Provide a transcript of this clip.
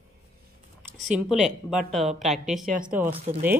సింపులే, but practice చేస్తే వస్తుంది.